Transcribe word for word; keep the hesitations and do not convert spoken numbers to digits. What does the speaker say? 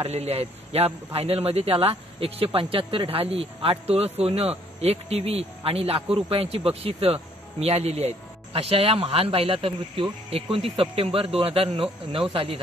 मारलेले आहेत. या फायनलमध्ये त्याला एकशे पंच्याहत्तर ढाली, आठ तोळं सोनं, एक टीव्ही आणि लाखो रुपयांची बक्षिसं मिळालेली आहेत. अशा या महान बैलाचा मृत्यू एकोणतीस सप्टेंबर दोन हजार नऊ साली झाला.